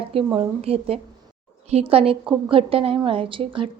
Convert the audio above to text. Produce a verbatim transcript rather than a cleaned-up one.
मळून घेते. ही कणिक खूप घट्ट नाही मळायची, घट्ट.